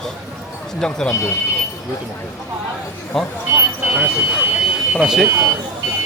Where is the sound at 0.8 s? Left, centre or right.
Centre.